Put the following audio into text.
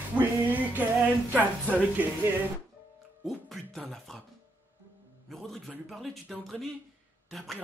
We can catch the game. Oh putain, la frappe. Mais Rodrigue, va lui parler, tu t'es entraîné? T'as appris.